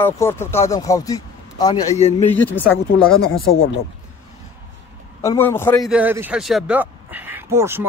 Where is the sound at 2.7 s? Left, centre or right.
Left.